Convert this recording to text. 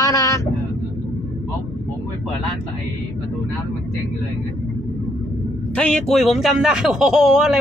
นะ เพราะผมไปเปิดร้านไอ้ประตูน้ำมันเจ๊งเลยไง ถ้าเฮียกุยผมจำได้ โอ้โหอะไร